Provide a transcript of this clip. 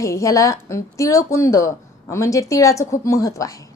ह्याला तिळकुंद म्हणजे तिळाचं खूप महत्त्व आहे.